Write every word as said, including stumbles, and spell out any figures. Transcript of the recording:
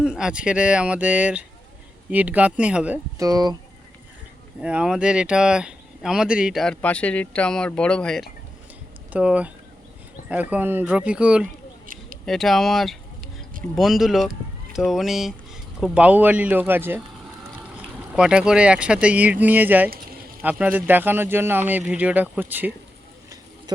আজকের আমাদের ইট গাঁথনি হবে। তো আমাদের এটা আমাদের ইট, আর পাশের ইটটা আমার বড় ভাইয়ের। তো এখন রফিকুল, এটা আমার বন্ধু লোক, তো উনি খুব বাহুবলী লোক আছে, কটা করে একসাথে ইট নিয়ে যায়। আপনাদের দেখানোর জন্য আমি এই ভিডিওটা করছি।